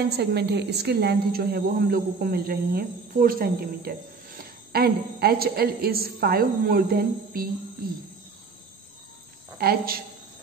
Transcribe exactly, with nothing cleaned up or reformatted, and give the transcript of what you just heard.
Segment है इसकी length जो है वो हम लोगों को मिल रही है four centimetre and H L is five more than P E. H.